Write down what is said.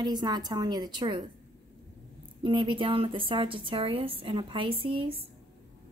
Somebody's not telling you the truth. You may be dealing with a Sagittarius and a Pisces.